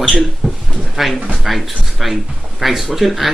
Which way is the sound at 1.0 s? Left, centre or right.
Centre.